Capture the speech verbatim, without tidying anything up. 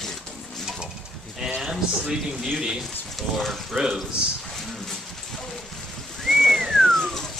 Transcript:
And Sleeping Beauty, or Rose. Mm.